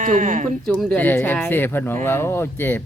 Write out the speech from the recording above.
จุ๋มคุณจุ๋มเดือนชาย FC เพิ่นบอกว่าโอ้เจ